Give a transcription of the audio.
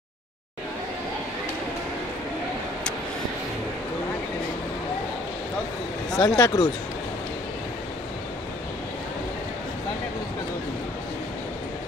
Santa Cruz.